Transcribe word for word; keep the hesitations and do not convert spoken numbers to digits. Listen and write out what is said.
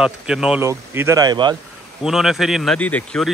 सात के नौ लोग इधर आए बाद उन्होंने फिर ये नदी देखी और।